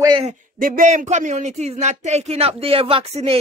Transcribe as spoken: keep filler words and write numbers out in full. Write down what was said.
Where the B A M E community is not taking up their vaccination.